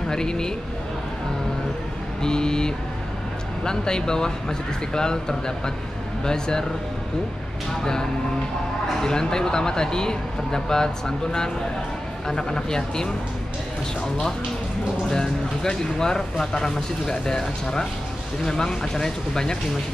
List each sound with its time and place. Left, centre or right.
0.1 s speech: centre
2.2 s speech: centre
6.2 s speech: centre
7.8 s speech: centre
15.0 s speech: centre